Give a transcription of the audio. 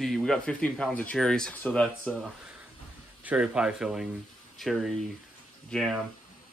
We got 15 pounds of cherries, so that's cherry pie filling, cherry jam.